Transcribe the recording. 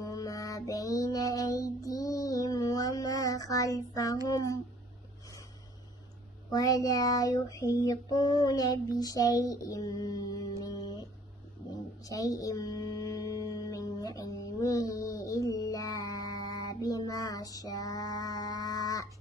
ما بين أيديهم وما خلفهم ولا يحيطون بشيء من علمه إلا بما شاء.